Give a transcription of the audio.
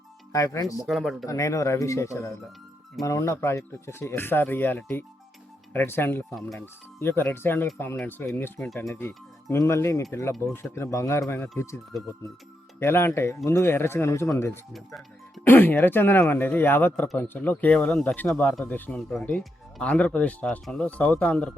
Hi friends, నేను రవి శేషరాజు. మనం ఉన్న ప్రాజెక్ట్ వచ్చేసి SR reality red sandal farm lands. ఈ యొక్క red sandal form ల్యాండ్స్లో ఇన్వెస్ట్మెంట్ అనేది మిమ్మల్ని, మీ పిల్లల భవిష్యత్తుని బంగారమంగా తీర్చిదిద్దబోతుంది. ఎలా అంటే, ముందుగా ఎర్రచందనం నుంచి మనం తెలుసుకుందాం. ఎర్రచందనం అనేది యావత్ ప్రపంచంలో కేవలం దక్షిణ భారతదేశంలో ఉన్నటువంటి ఆంధ్రప్రదేశ్ రాష్ట్రంలో సౌత్ ఆంధ్ర.